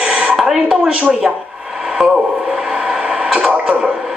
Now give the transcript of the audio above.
راني نطول شوية. أو تتعطل.